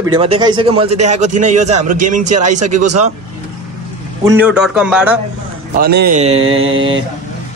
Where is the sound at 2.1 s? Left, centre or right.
Right.